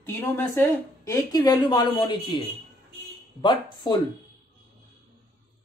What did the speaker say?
तीनों में से एक की वैल्यू मालूम होनी चाहिए, बट फुल।